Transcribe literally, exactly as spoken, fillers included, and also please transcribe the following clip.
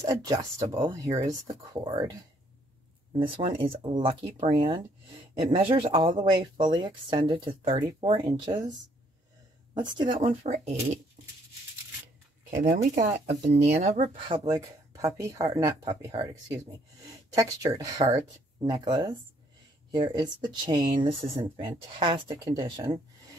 Adjustable. Here is the cord. And this one is Lucky Brand. It measures all the way fully extended to thirty-four inches. Let's do that one for eight. Okay, then we got a Banana Republic puppy heart, not puppy heart, excuse me, textured heart necklace. Here is the chain. This is in fantastic condition.